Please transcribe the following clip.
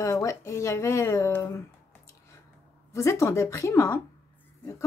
Ouais, et il y avait... Vous êtes en déprime, hein?